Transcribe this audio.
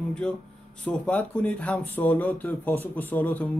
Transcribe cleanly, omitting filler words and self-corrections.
اونجا صحبت کنید، هم سوالات، پاسخ به سوالات.